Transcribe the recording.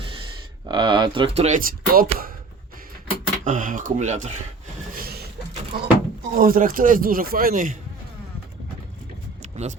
Тракторець, оп. Акумулятор. О, тракторець дуже файний. У нас.